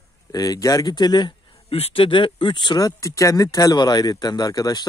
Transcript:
Gergi teli, üstte de 3 sıra dikenli tel var ayrıyetten de arkadaşlar.